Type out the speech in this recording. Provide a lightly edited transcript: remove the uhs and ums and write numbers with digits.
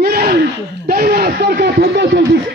ཉེ་རང་དེ་ལ་སྟར་ཁ་མཐོན་པོ་སོང་ཞིག།